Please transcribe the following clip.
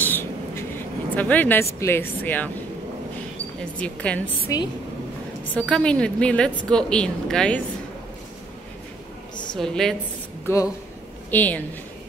It's a very nice place, yeah, as you can see. So come in with me, let's go in, guys. So let's go in.